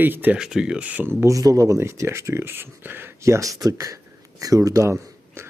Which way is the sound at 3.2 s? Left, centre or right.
Right.